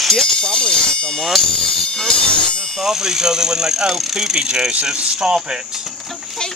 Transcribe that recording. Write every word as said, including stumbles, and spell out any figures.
Yeah, probably in there somewhere. Pissed off at each other, they went like, oh, poopy Joseph, stop it. Okay.